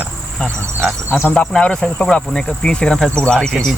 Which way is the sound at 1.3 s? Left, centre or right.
Centre.